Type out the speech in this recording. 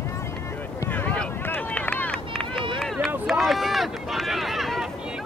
Good. There we go. Go, Red. Down side.